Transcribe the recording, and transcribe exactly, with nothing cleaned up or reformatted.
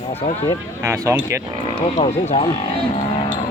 ห้าสองเจ็ด ห้าสองเจ็ด หกเก้าศูนย์สาม.